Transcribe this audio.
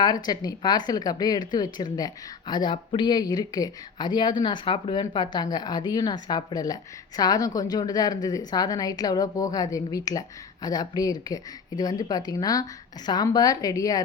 கார சட்னி பார்சலுக்கு அப்படியே எடுத்து வச்சுருந்தேன். அது அப்படியே இருக்குது. அதையாவது நான் சாப்பிடுவேன்னு பார்த்தாங்க, அதையும் நான் சாப்பிடலை. சாதம் கொஞ்சோண்டு தான் இருந்தது. சாதம் நைட்டில் அவ்வளோவா போகாது எங்கள் வீட்டில், அது அப்படியே இருக்குது. இது வந்து பார்த்திங்கன்னா சாம்பார் ரெடியாக.